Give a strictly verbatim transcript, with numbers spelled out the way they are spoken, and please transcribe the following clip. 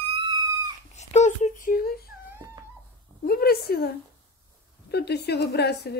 Что случилось? Выбросила? Тут ты все выбрасываешь.